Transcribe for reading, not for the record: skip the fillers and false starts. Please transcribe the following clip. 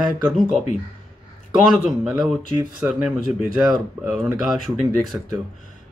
कर दूँ कॉपी? कौन हो तुम? मतलब वो चीफ सर ने मुझे भेजा है और उन्होंने कहा शूटिंग देख सकते हो।